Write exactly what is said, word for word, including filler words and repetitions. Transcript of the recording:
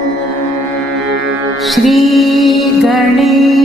Shri Ganesh.